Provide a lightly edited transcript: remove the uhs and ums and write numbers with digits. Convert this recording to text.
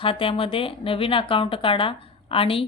खात्यामध्ये नवीन अकाउंट काढा आणि.